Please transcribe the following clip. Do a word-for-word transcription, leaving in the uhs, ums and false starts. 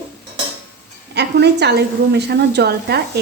এখন এই চালের গুঁড়ো মেশানো জলটা।